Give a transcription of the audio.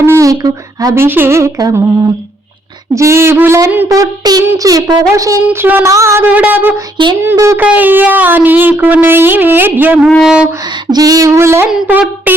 నీకు అభిషేకము? జీవులన్ పుట్టించి పోషించు నాదుడవు ఎందుకయ్యా నీకు నైవేద్యము? జీవులన్ పుట్టి.